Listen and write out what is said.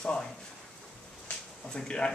5. I think it